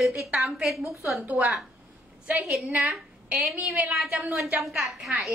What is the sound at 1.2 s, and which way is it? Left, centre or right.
Speech, right.